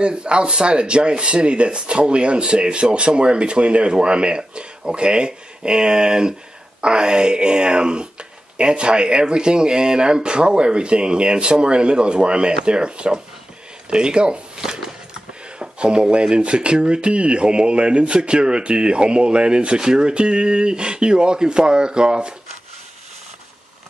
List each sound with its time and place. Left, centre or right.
0.0 s speech: right
15.6 s speech: right